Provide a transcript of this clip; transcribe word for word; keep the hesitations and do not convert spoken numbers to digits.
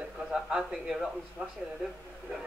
Because I, I think you're rotten smashing, I do.